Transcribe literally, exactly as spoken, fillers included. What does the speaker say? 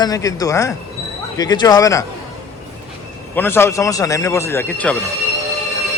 কিন্তু হ্যাঁ, কিছু হবে না, কোনো সমস্যা নেই, এমনি বসে যা, কিচ্ছু হবে না।